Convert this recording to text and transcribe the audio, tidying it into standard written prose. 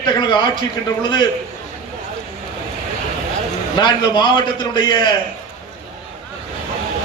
கழக ஆட்சி இருக்கின்ற பொழுது நான் இந்த மாவட்டத்தினுடைய